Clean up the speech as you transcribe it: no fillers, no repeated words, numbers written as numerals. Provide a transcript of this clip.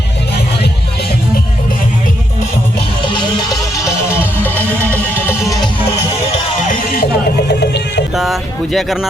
आता पूजा करणार.